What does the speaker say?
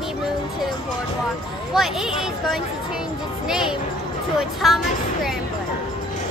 Be moving to the boardwalk, but it is going to change its name to Atomic Scrambler.